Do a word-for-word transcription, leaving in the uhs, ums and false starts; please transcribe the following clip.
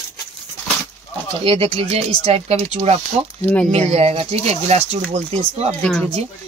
अच्छा, ये देख लीजिए, इस टाइप का भी चूड़ आपको मिल, मिल जाएगा, ठीक है। गिलास चूड़ बोलते हैं इसको, आप देख लीजिए।